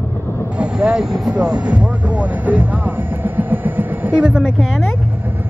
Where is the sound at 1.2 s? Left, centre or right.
Right.